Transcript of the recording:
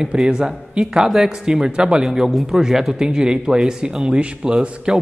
Empresa e cada X-Teamer trabalhando em algum projeto tem direito a esse Unleash Plus, que é o